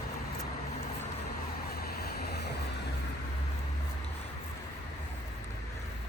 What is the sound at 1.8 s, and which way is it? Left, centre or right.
Vehicle, left.